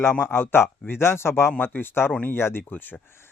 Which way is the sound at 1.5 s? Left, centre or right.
Left.